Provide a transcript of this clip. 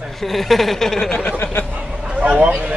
I walk in.